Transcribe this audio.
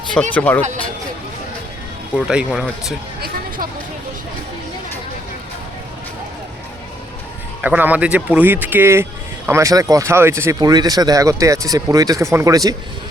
স্বচ্ছ ভারত পুরোটাই মনে হচ্ছে। এখন আমাদের যে পুরোহিতকে আমার সাথে কথা হয়েছে, সেই পুরোহিতের সাথে দেখা করতে যাচ্ছি। সেই পুরোহিতকে ফোন করেছি।